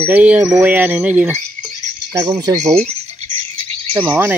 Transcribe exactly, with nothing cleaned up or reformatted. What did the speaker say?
Cái boe này nó gì nè, ta cũng sơn phủ. Cái mỏ này.